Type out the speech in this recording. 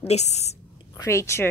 This creature.